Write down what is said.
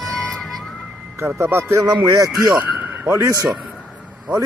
O cara tá batendo na mulher aqui, ó. Olha isso, ó. Olha.